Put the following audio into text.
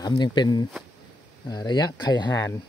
ยังเป็น ระยะไข่ห่าน